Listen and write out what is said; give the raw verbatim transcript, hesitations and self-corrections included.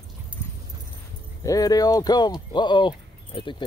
Here they all come. Uh-oh. I think they